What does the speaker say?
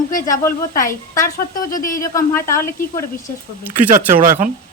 মুখে যা বলবো তাই, তার সত্ত্বেও যদি এইরকম হয় তাহলে কি করে বিশ্বাস করবে? কি চাচ্ছে ওরা এখন?